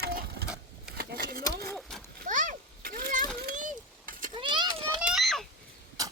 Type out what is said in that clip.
อย่าถิ่มลงลูก เฮ้ย ดูเรามี